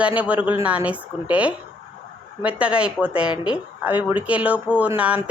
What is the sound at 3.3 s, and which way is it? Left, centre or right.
Speech, centre.